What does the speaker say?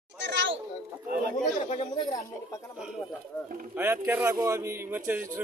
Hayat కేర్రాకు.